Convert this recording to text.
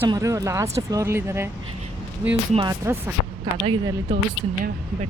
Customer last ಫ್ಲೋರ್ಲಿದ್ದಾರೆ. Views ಮಾತ್ರ ಸಕ್ಕತ್ತಾಗಿದೆ, ಅಲ್ಲಿ ತೋರಿಸ್ತೀನಿ. ಬೆಟ್ಟ.